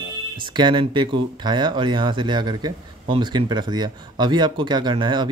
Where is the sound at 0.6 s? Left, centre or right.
Centre.